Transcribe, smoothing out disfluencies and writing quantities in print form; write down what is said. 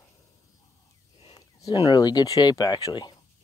It's in really good shape, actually.